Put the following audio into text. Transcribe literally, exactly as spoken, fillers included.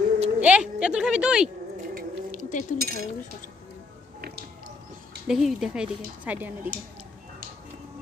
এ তেঁতুল খাবি তুই? তেঁতুল খাবি, শসা খাবি। দেখি দেখাই, দেখে সাইডে আনে দেখে।